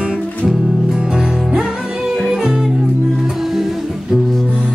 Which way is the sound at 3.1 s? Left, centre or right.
Centre.